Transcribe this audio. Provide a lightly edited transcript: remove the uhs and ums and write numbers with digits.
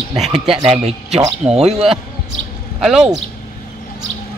Chắc đang bị chọt mũi quá. Alo.